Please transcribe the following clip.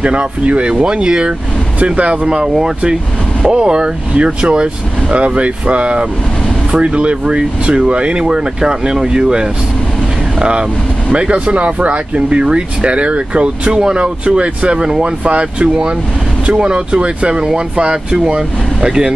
Can offer you a 1-year, 10,000 mile warranty, or your choice of a free delivery to anywhere in the continental U.S. Make us an offer. I can be reached at area code 210-287-1521, 210-287-1521. Again,